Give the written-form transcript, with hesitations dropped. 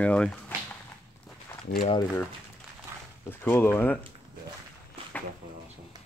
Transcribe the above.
Alley. We out of here. That's cool though, isn't it? Yeah, definitely awesome.